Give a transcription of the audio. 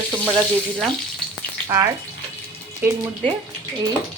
রসুন বাটা দিয়ে দিলাম। আর এর মধ্যে এই